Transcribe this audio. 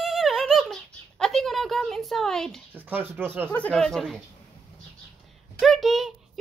Look, I think gonna come inside. Just close the door so I Close the door, again. Birdie.